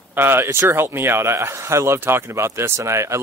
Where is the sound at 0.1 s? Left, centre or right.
Right.